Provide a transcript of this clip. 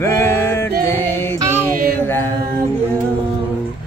Birthday, dear Labubu.